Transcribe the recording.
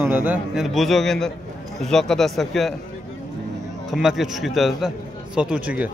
Endi bo'zok endi uzoqqa dastlabki qimmatga tushib ketadi-da sotuvchiga.